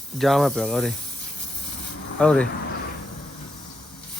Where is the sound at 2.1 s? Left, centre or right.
Centre.